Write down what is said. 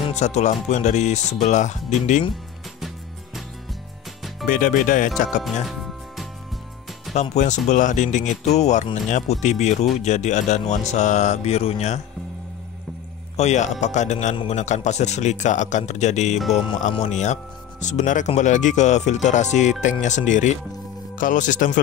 Satu lampu yang dari sebelah dinding. Beda-beda ya cakepnya. Lampu yang sebelah dinding itu warnanya putih biru, jadi ada nuansa birunya. Oh ya, apakah dengan menggunakan pasir silika akan terjadi bom amoniak? Sebenarnya kembali lagi ke filterasi tanknya sendiri. Kalau sistem